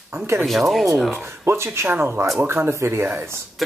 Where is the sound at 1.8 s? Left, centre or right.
Right.